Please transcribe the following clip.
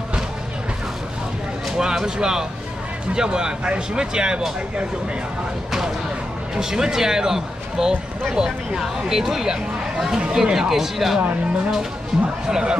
无啦，欲收啊！真正无啦，有想欲食的无？有想欲食的无？无，拢无。鸡腿啦，鸡腿鸡翅啦。你们那。